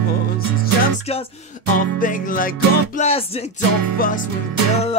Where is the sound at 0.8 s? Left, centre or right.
Centre.